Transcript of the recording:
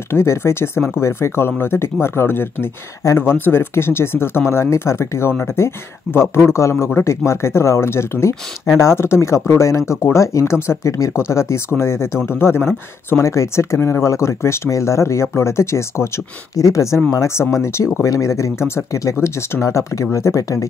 జరుగుతుంది. వెరిఫై చేస్తే మనకు వెరిఫై కాలంలో అయితే టిక్ మార్క్ రావడం జరుగుతుంది. And once verification చేసిన తర్వాత మన అన్ని పర్ఫెక్ట్గా ఉన్నట్టయితే అప్రూవ్డ్ కాలంలో కూడా టిక్ మార్క్ అయితే రావడం జరుగుతుంది. అండ్ ఆ తర్వాత మీకు అప్రూవ్డ్ అయినాక కూడా ఇన్కమ్ సర్టిఫికేట్ మీరు కొత్తగా తీసుకున్నది ఏదైతే ఉంటుందో అది మనం సో మన యొక్క హెడ్సెట్ కన్వీనర్ వాళ్ళకు రిక్వెస్ట్ మెయిల్ ద్వారా రీఅప్లోడ్ అయితే చేసుకోవచ్చు. ఇది ప్రజెంట్ మనకు సంబంధించి. ఒకవేళ మీ దగ్గర ఇన్కమ్ సర్టిఫికేట్ లేకపోతే just not applicable అయితే పెట్టండి.